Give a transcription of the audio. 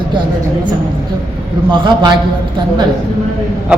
അത് ഞങ്ങളെ സംബന്ധിച്ച് ഒരു മഹാഭാഗ്യമായിട്ട് തന്നെ.